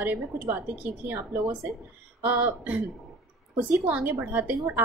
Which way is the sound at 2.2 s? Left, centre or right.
Right.